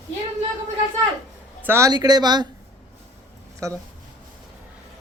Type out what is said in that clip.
ये ना तुला कपडे घाल, चाल. चाल इकडे बा, चला.